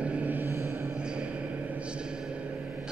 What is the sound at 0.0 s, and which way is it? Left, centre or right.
Mantra, right.